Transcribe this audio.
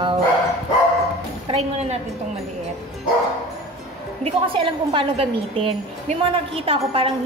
Try muna natin tong maliit. Hindi ko kasi alam kung paano gamitin. May mga nakikita ko parang